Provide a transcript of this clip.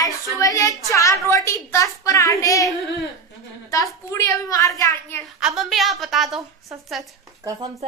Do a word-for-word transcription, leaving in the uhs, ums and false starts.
सुबह से चार रोटी, दस पराठे, दस पूड़ी अभी मार के आई हैं। अब मम्मी आप बता दो सच सच। कसम से।